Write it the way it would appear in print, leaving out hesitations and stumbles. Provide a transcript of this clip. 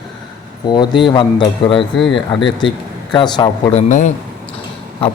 கொதி வந்த பிறகு அப்படியே திக்காக சாப்பிடுன்னு.